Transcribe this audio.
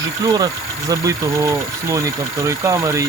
Жикльорах забитого слоніка второї камери.